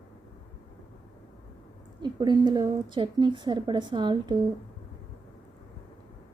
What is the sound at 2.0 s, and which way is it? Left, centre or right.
A woman's voice, centre.